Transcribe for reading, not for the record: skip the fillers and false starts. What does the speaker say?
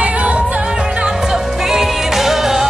You turn out to be the.